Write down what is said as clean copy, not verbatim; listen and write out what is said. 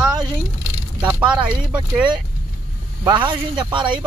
Barragem da Paraíba, que Barragem da Paraíba.